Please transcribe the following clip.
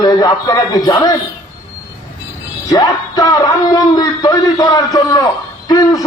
যে আপনারা কি জানেন যে একটা রাম মন্দির তৈরি করার জন্য 300